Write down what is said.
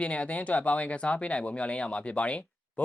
ပြည်နယ်အသင်းအတွက်ပါဝင်ကစားပေးနိုင်ဖို့မျှော်လင့်ရမှာဖြစ်ပါတယ်။